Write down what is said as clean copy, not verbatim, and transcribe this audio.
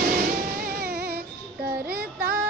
करता।